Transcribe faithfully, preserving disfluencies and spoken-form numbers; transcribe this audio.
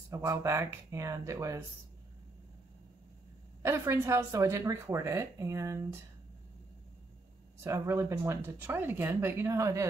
a while back, and it was at a friend's house, so I didn't record it. And so I've really been wanting to try it again, but you know how it